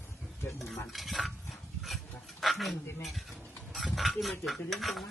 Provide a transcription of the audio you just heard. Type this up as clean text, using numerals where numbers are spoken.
เกิดหมูมัน หนึ่งดิแม่ ที่มาเกี่ยวจะเลี้ยงตรงนั้น